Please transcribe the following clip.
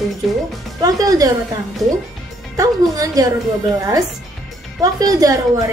7, Wakil Jaro Tangtu, Tanghungan Jaro 12, Wakil Jaro Ware.